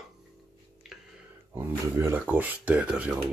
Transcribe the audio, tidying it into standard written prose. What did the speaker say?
On se vielä kosteeta siellä.